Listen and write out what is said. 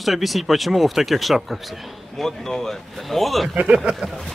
Объяснить, почему вы в таких шапках все? Мода новая. Мода?